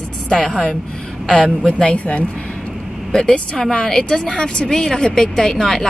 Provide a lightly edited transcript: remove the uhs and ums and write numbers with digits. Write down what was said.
To stay at home with Nathan. But this time around, it doesn't have to be like a big date night.